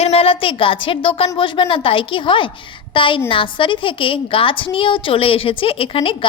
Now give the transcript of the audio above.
মেলাতে গাছের দোকান বসবে না তাই কি হয়? তাই নার্সারি থেকে গাছ নিয়েও চলে এসেছে এখানে।